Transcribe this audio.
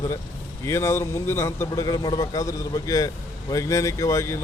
ಏನಾದರೂ ಮುಂದಿನ ಹಂತ ಬಿಡುಗಡೆ ಮಾಡಬೇಕಾದ್ರೆ ಇದ್ರ ಬಗ್ಗೆ ವೈಜ್ಞಾನಿಕವಾಗಿ.